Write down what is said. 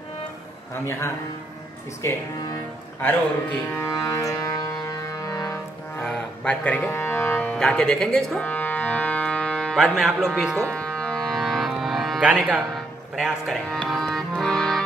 हम यहाँ इसके आरोह अवरोह की बात करेंगे, गा के देखेंगे इसको, बाद में आप लोग भी इसको गाने का प्रयास करें।